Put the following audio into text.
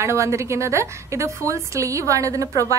ആണ് വന്നിരിക്കുന്നത്. ഇത് ഫുൾ സ്ലീവ് ആണ് ഇതിന് പ്രൊവൈഡ്.